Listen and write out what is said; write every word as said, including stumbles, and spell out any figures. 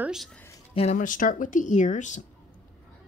And I'm gonna start with the ears.